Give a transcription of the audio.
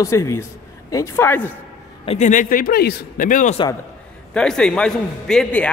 O serviço. A gente faz. A internet tá aí pra isso, não é mesmo, moçada? Então é isso aí, mais um BDA.